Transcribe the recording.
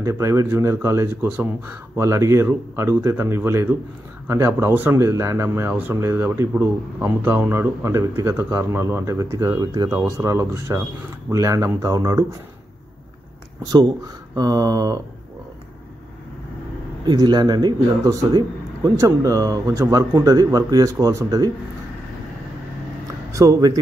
అంటే private junior college కోసం వాళ్ళు అడిగారు, అడిగితే తను ఇవ్వలేదు. అంటే అప్పుడు అవసరం లేదు, ల్యాండ్ అమ్మే అవసరం లేదు కాబట్టి ఇప్పుడు అమ్ముతా ఉన్నాడు. అంటే వ్యక్తిగత కారణాలు, అంటే వ్యక్తిగత అవసరాల దృష్ట్యా ఇప్పుడు ల్యాండ్ అమ్ముతా ఉన్నాడు. సో ఇది ల్యాండ్ అండి, ఇదంతా వస్తుంది. కొంచెం వర్క్ ఉంటుంది, వర్క్ చేసుకోవాల్సి ఉంటుంది. సో వ్యక్తి.